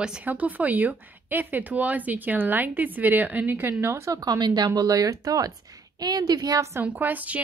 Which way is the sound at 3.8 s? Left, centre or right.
Right.